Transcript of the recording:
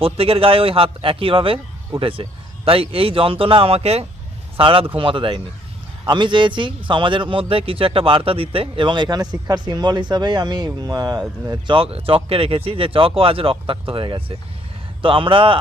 প্রত্যেকের গায়ে ওই হাত একইভাবে উঠেছে। তাই এই যন্ত্রণা আমাকে সারা রাত ঘুমাতে দেয়নি। আমি চেয়েছি সমাজের মধ্যে কিছু একটা বার্তা দিতে এবং এখানে শিক্ষার সিম্বল হিসাবেই আমি চককে রেখেছি, যে চকও আজ রক্তাক্ত হয়ে গেছে। তো আমরা